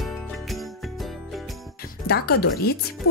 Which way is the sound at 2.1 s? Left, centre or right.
Left.